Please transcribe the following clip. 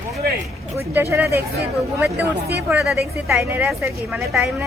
উঠতে সেরা দেখছি, ঘুমেতে উঠছি, পরে দেখছি তাইনের আছে আর কি, মানে তাই।